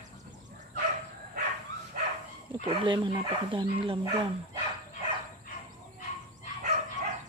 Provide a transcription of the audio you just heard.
Yung problema, napakadaming langgam.